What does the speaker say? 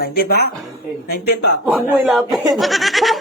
19 pa? 19 pa. Huwag mo ilapit.